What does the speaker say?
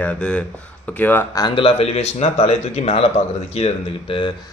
ஓகேவா? Angle of எலிவேஷன்னா தலையை தூக்கி மேலே பார்க்குறது கீழே இருந்துக்கிட்டு.